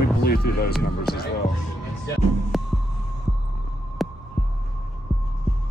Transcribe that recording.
We blew through those numbers as well.